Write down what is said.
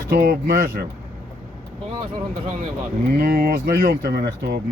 Хто обмежив? Повноважний орган державної влади. Ну, ознайомте мене, хто обмежив.